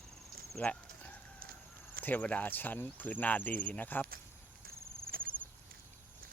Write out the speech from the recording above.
และ เทวดาชั้นผืนนาดีนะครับ